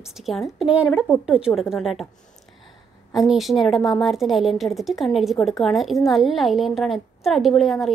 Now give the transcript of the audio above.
ലിപ്സ്റ്റിക്കാണ്. പിന്നെ ഞാനിവിടെ പൊട്ട് വെച്ച് കൊടുക്കുന്നുണ്ട് കേട്ടോ. അതിനുശേഷം ഞാനിവിടെ മാമാഎർത്തിന്റെ ഐലൈനർ എടുത്തിട്ട് കണ്ണെഴുതി കൊടുക്കുകയാണ്. ഇത് നല്ല ഐലൈനറാണ്, എത്ര അടിപൊളിയാണെന്നറിയാം.